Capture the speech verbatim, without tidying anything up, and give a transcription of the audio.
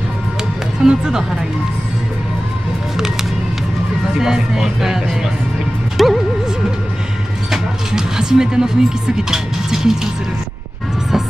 その都度払います。すいません、せんえんからです。なんか初めての雰囲気すぎてめっちゃ緊張する。じゃあ早